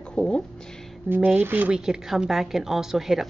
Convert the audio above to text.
Cool. Maybe we could come back and also hit up